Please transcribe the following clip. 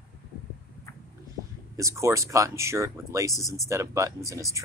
His coarse cotton shirt with laces instead of buttons and his